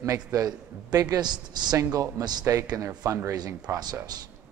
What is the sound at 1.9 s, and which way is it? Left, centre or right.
A man's voice, right.